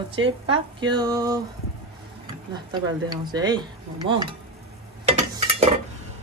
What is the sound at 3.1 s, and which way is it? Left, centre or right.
Speech, centre.